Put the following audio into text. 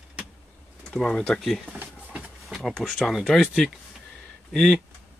Tu mamy taki opuszczany joystick i